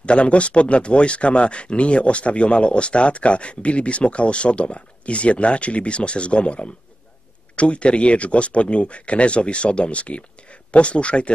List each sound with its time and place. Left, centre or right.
0.0 s speech: left